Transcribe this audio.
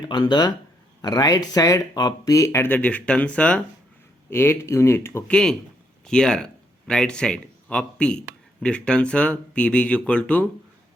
On the right side of P at the distance 8 unit. Okay, here right side of P, distance PB is equal to.